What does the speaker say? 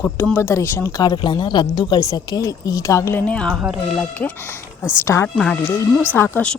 ಕುಟುಂಬದ ರೇಷನ್ ಕಾರ್ಡ್ಗಳನ್ನು ರದ್ದುಗೊಳಿಸೋಕ್ಕೆ ಈಗಾಗಲೇ ಆಹಾರ ಇಲಾಖೆ ಸ್ಟಾರ್ಟ್ ಮಾಡಿದೆ. ಇನ್ನೂ ಸಾಕಷ್ಟು.